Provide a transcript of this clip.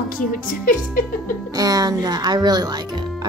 Cute. And I really like it.